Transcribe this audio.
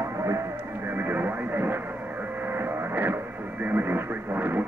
Possibly some skin damage and rising scar, and also damaging scrape off.